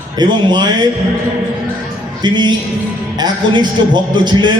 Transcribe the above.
এবং মায়ের তিনি একনিষ্ঠ ভক্ত ছিলেন।